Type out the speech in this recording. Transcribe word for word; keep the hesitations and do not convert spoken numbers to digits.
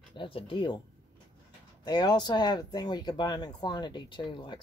That's a deal. They also have a thing where you can buy them in quantity too, like